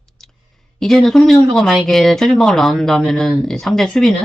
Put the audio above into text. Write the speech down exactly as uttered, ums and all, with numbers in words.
이제는 손흥민 선수가 만약에 최전방을 나온다면은 상대 수비는